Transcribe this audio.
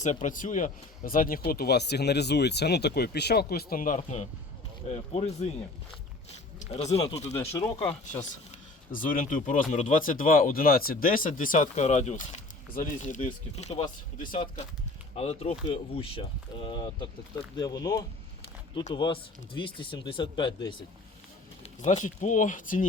Все працює. Задній ход у вас сигналізується, ну, такою піщалкою стандартною. По резині. Резина тут іде широка. Зараз зорієнтую по розміру: 22, 11, 10, десятка радіус, залізні диски. Тут у вас десятка, але трохи вужча. Так, де воно? Тут у вас 275 10. Значить, по ціні.